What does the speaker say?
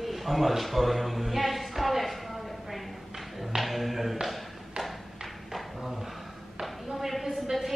I might just call it him. Yeah, just call it right now. My head hurts. Oh. You want me to put some potato?